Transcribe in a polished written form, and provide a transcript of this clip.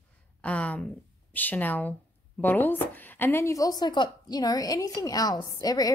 Chanel bottles. And then you've also got, you know, anything else.